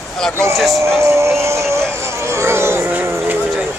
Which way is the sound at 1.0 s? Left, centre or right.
Right.